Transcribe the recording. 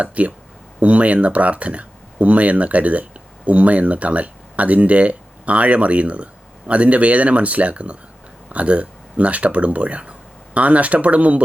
സത്യം, ഉമ്മയെന്ന പ്രാർത്ഥന, ഉമ്മയെന്ന കരുതൽ, ഉമ്മയെന്ന തണൽ, അതിന്റെ ആഴമറിയുന്നത്, അതിന്റെ വേദന മനസ്സിലാക്കുന്നത് അത് നഷ്ടപ്പെടുമ്പോഴാണ്. ആ നഷ്ടപ്പെടും മുമ്പ്.